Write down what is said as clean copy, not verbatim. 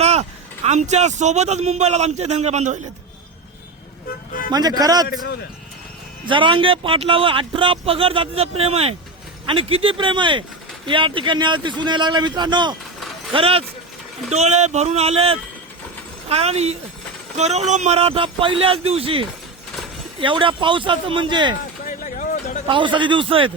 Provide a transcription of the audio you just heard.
आमच्या सोबतच मुंबईला आमचे धनगर बांधव आलेत. म्हणजे खरंच जरांगे पाटलावर 18 पगड जातीचं प्रेम आहे आणि किती प्रेम आहे या ठिकाणी आज दिसून यायला लागलं. मित्रांनो, खरंच डोळे भरून आलेत, कारण करोडो मराठा पहिल्याच दिवशी एवढ्या पावसाचं, म्हणजे पावसाचे दिवस आहेत.